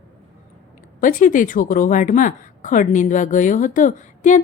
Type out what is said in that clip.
પછી તે છોકરો વાઢમાં ખડ નીંદવા ગયો હતો ત્યાં.